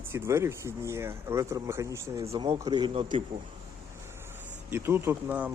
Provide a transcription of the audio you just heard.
Ці двері вхідні, електромеханічний замок ригельного типу. І тут от на